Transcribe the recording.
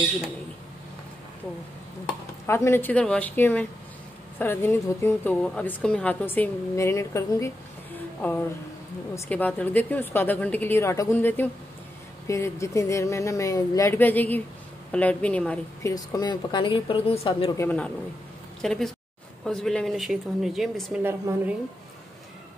बनेगी। तो हाथ मैंने अच्छी तरह वॉश किए, मैं सारा दिन ही धोती हूँ। तो अब इसको मैं हाथों से मैरिनेट कर दूँगी और उसके बाद रख देती हूँ उसको आधा घंटे के लिए, और आटा गूंद देती हूँ। फिर जितनी देर में ना मैं लाइट भी आ जाएगी और लाइट भी नहीं मारी, फिर इसको मैं पकाने के लिए रख दूँगी, साथ में रोटियाँ बना लूँगी। चलो फिर। औज़ुबिल्लाहि मिनश्शैतानिर्रजीम, बिस्मिल्लाहिर्रहमानिर्रहीम।